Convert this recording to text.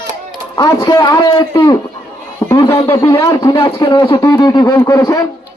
আজকে আরো একটি দুর্দান্ত প্লেয়ার, যিনি আজকে রয়েছে দুইটি গোল করেছেন।